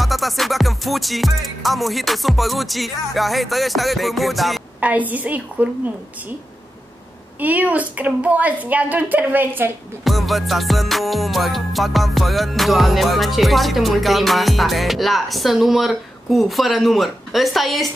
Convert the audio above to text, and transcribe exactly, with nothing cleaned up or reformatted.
Fata ta se îmbracă în fuci. Am un hit, sunt părucii. La hater ăștia le curg mucii. Ai zis să-i curg mucii? Iu, scârbos, ia du intervenție. Învăța să număr, fac bani fără număr. Doamne, îmi place foarte mult rima asta la să număr cu fără număr. Ăsta este.